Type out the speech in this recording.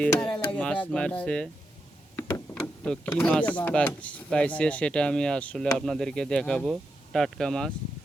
মাছ মারছে, তো কি মাছ পাইছে সেটা আমি আসলে আপনাদেরকে দেখাবো। টাটকা মাছ।